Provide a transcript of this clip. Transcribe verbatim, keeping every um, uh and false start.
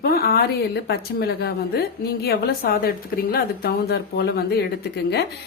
இப்போ ஆறு ஏழு பச்சை மிளகாய் வந்து நீங்கள் எவ்வளோ சாதம் எடுத்துக்கிறீங்களோ அதுக்கு தகுந்தாற் போல் வந்து எடுத்துக்கோங்க.